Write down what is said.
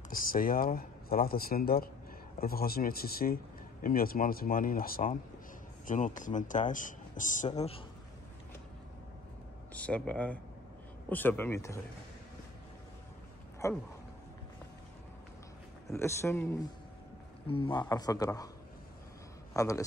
السيارة 3 سلندر، 1500 سي سي، 188 حصان، جنوط 18، السعر 7,700 تقريبا. حلو. الاسم ما أعرف أقرأه، هذا الاسم.